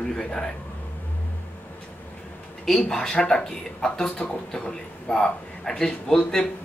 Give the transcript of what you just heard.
হয়ে দাঁড়ায়। এই ভাষাটাকে আত্মস্থ করতে হলে বা অ্যাটলিস্ট বলতে।